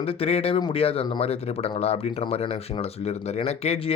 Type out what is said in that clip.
வந்து திரையிடவே முடியாது அந்த மாதிரி திரைப்படங்களா அப்படின்ற மாதிரியான விஷயங்களை சொல்லியிருந்தார். ஏன்னா கேஜிஎஃப்.